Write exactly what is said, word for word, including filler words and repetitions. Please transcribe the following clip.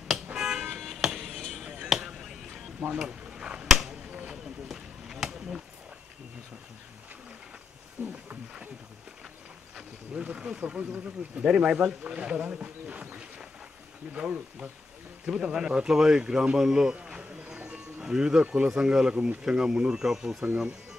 తాట్లవాయి గ్రామంలో వివిధ కుల సంఘాలకు, ముఖ్యంగా మున్నూరు కాపు సంఘం.